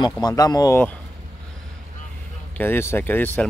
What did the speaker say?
¿Cómo andamos? ¿Qué dice? ¿Qué dice el